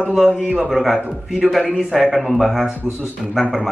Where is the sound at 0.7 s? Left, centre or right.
Centre.